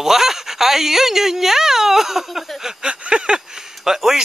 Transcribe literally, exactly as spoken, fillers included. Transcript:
What? Are you now? Where is